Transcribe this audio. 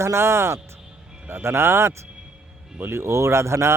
রাধানাথ, রাধানাথ, বলি ও রাধানাথ।